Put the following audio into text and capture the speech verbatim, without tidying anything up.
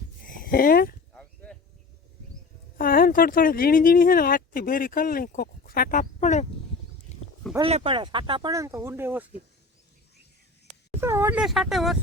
હે હા, એમ થોડી થોડી ઝીણી ઝીણી છે ને, હાથથી ભેરી કરી લઈ. કોક કોક સાટા પડે, ભલે પડે, સાટા પડે ને તો ઉડે ઓછી. તો ઓડે સાટે.